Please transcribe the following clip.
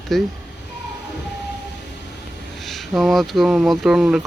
সমাজকর্ম মন্ত্রণালয়।